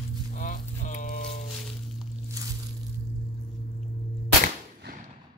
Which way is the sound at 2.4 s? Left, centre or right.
Centre.